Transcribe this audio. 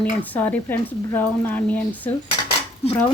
Onions, sorry friends, brown onions. Brown.